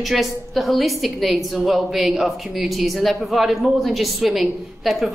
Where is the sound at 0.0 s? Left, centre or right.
Centre.